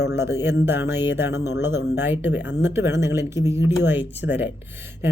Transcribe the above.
ഉള്ളത് എന്താണ് ഏതാണെന്നുള്ളത് ഉണ്ടായിട്ട് എന്നിട്ട് വേണം നിങ്ങൾ എനിക്ക് വീഡിയോ അയച്ചു തരാൻ.